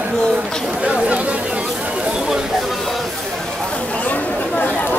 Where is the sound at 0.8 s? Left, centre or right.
Right.